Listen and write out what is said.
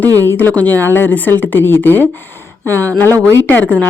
இதில் கொஞ்சம் நல்ல ரிசல்ட் தெரியுது. நல்லா ஒயிட்டாக இருக்கிறதுனால.